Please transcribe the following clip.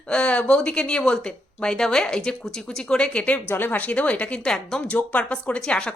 বৌদিকে নিয়ে বলতে। By the way, এই যে কুচি কুচি করে কেটে জলে ভাসিয়ে দেবো, এটা কিন্তু একদম জোক পারপাস করেছি, আশা।